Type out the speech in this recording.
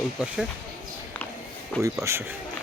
ওই পাশে, ওই পাশে।